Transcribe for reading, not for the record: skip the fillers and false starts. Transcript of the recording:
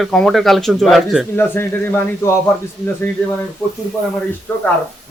কমোডের collection চলে আসছে। বিসমিল্লাহ স্যানিটারি মানে তো অফার, বিসমিল্লাহ স্যানিটারি মানে প্রচুর পরিমাণে স্টক আর।